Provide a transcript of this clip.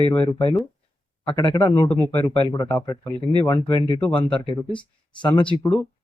20 రూపాయలు, అక్కడక్కడ 130 రూపాయలు కూడా టాప్ రేట్ పలికింది. 120 to 130 rupees. సన్న చిక్కుడు.